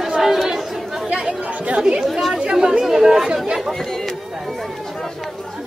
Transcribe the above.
Ya.